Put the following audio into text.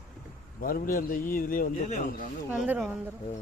மறுபடியும் அந்த ஈ இதுலேயே வந்து வந்துடும் வந்துடும்.